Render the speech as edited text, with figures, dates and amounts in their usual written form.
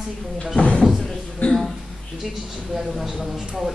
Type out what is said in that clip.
Ponieważ rodzice decydują, gdzie dzieci pojadą na Zieloną Szkołę.